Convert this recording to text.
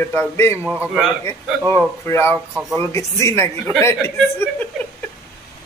দেউতাক দেই, মই সকলোকে, খুৰাক সকলোকে চিনাকি কৰাই দিছো।